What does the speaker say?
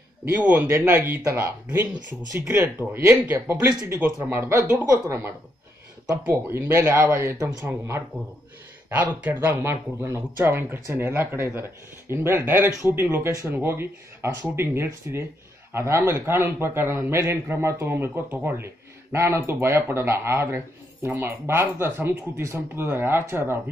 ನೀವು ಒಂದು ಹೆಣ್ಣಾಗಿ ಈ ಥರ ಡ್ರಿಂಕ್ಸು, ಸಿಗ್ರೇಟು ಏನಕ್ಕೆ? ಪಬ್ಲಿಸಿಟಿಗೋಸ್ಕರ ಮಾಡಿದ್ರೆ, ದುಡ್ಡುಗೋಸ್ಕರ ಮಾಡಿದ್ರು ತಪ್ಪು. ಇನ್ಮೇಲೆ ಯಾವ ಐಟಮ್ ಸಾಂಗ್ ಮಾಡಿಕೊಡ್ದು, ಯಾರು ಕೆಟ್ಟದಾಗ ಮಾಡಿಕೊಡ್ದು. ನನ್ನ ಹುಚ್ಚ ವೆಂಕಟೇಶನ್ ಎಲ್ಲ ಕಡೆ ಇದ್ದಾರೆ. ಇನ್ಮೇಲೆ ಡೈರೆಕ್ಟ್ ಶೂಟಿಂಗ್ ಲೊಕೇಶನ್ಗೆ ಹೋಗಿ ಆ ಶೂಟಿಂಗ್ ನಿಲ್ಲಿಸ್ತೀನಿ. ಅದಾದಮೇಲೆ ಕಾನೂನು ಪ್ರಕಾರ ನನ್ನ ಮೇಲೆ ಏನು ಕ್ರಮ ತೊಗೊಬೇಕೋ ತೊಗೊಳ್ಳಿ, ನಾನಂತೂ ಭಯ ಪಡಲ್ಲ. ಆದರೆ ನಮ್ಮ ಭಾರತ ಸಂಸ್ಕೃತಿ, ಸಂಪ್ರದಾಯ, ಆಚಾರ.